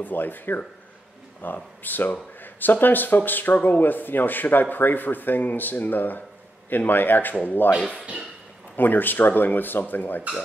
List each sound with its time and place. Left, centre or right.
0.0 s speech: left
8.7 s speech: left